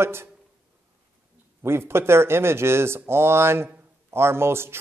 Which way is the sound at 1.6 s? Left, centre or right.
Right.